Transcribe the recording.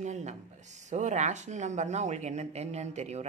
Numbers. So rational நம்பர்னால் உங்களுக்கு என்னன்னு தெரியும்.